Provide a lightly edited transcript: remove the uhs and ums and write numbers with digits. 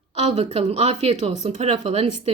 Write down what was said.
Al bakalım, afiyet olsun, para falan istemiyorum.